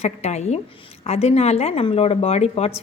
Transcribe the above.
Affect ஆகி அதனால நம்மளோட பாடி பார்ட்ஸ்.